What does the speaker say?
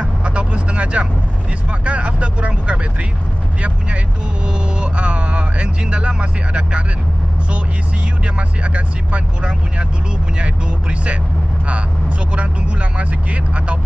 Ataupun setengah jam. Disebabkan after korang buka bateri, dia punya itu engine dalam masih ada current. So ECU dia masih akan simpan korang punya dulu punya itu preset. So korang tunggu lama sikit. Ataupun